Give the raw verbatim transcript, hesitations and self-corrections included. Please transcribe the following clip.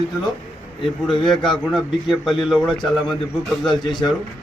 రీతిలో ఇప్పుడు ఇవే కాకుండా బీకేపల్లిలో కూడా చాలా మంది భూ కబ్జాలు చేశారు.